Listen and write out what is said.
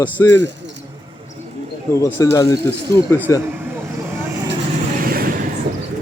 Василь. У Василя не підступися.